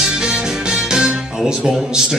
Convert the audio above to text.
I was born.